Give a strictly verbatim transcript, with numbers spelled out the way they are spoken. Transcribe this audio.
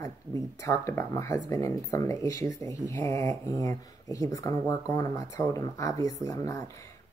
I, we talked about my husband and some of the issues that he had and that he was gonna work on them. I told him, obviously, I'm not